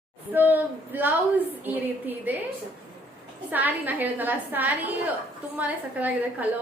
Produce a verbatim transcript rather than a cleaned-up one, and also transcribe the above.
So blouse ಈ ರೀತಿ ಇದೆ. ಸ್ಯಾರಿ ನಾ ಹೇಳ್ದಲ್ಲ, ಸ್ಯಾರಿ ತುಂಬಾನೇ ಸಖತ್ತಾಗಿದೆ ಕಲರ್.